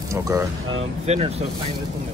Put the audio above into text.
Okay. Thinner, so find this one.